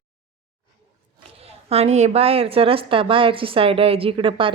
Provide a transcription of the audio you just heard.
आणि हे बाहेरचा रस्ता, बाहेरची साईड आहे जिकडं.